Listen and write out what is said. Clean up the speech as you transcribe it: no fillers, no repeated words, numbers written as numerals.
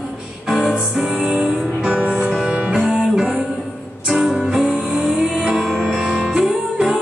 It seems that way to me. You know.